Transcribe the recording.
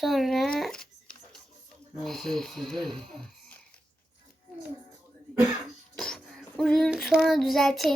Sonra Ha, şerefsizler. Bugün sonra düzelteyim.